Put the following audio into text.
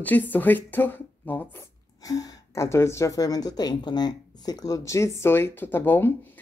18, nossa, 14 já foi há muito tempo, né? Ciclo 18, tá bom?